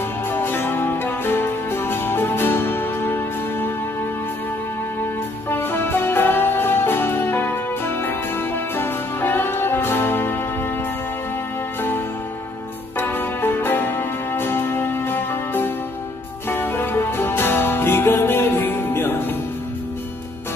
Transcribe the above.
비가 내리면.